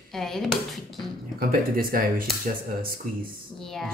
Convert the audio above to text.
Yeah, it's a bit tricky. Yeah, compared to this guy, which is just a squeeze. Yeah.